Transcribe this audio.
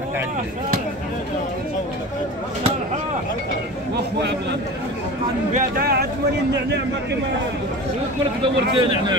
واخويا عبد الله. عاد النعناع ما كما وكلك دورت نعناع.